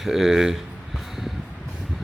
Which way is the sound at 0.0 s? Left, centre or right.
Centre.